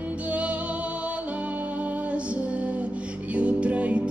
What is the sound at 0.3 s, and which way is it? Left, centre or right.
Music, centre.